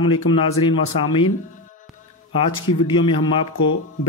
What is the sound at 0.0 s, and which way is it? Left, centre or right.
Speech, centre.